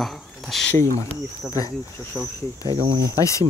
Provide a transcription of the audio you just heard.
Tá cheio, mano. Ih, tá vazio, deixa eu achar um cheio. Pega um aí. Lá em cima.